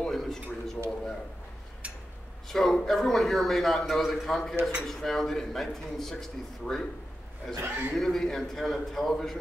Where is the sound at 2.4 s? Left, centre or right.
Centre.